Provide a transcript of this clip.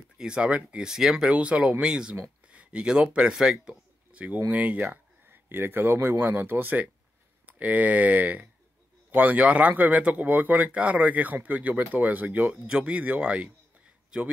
Isabel, y siempre usa lo mismo. Y quedó perfecto, según ella. Y le quedó muy bueno. Entonces, cuando yo arranco y meto, voy con el carro, es que rompió, yo meto eso. Yo video ahí. Yo.